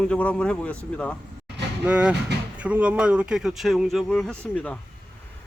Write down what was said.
용접을 한번 해보겠습니다. 네, 주름관만 이렇게 교체 용접을 했습니다.